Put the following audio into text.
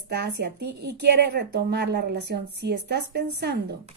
Está hacia ti y quiere retomar la relación. Si estás pensando